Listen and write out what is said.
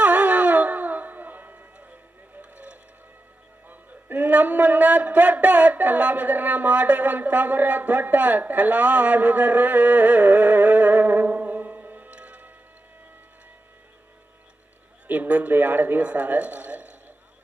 ನಮ್ಮನ್ನ ದೊಡ್ಡ ಕಲಾವಿದರನ್ನ ಮಾಡುವಂತವರ ದೊಡ್ಡ ಕಲಾವಿದರು. ಇನ್ನೊಂದು 2 ದಿವಸ.